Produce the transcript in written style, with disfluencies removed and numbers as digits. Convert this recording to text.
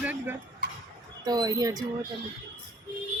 તો અહીંયા જુઓ તમે.